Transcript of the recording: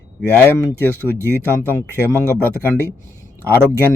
వ్యాయామం చేస్తూ జీవితాంతం క్షేమంగా బ్రతకండి. ఆరోగ్యాన్ని.